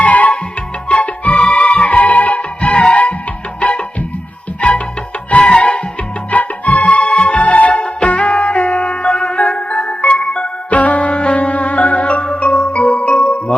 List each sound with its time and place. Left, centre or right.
0.0 s music: left
5.4 s music: left
6.3 s music: left
10.7 s music: left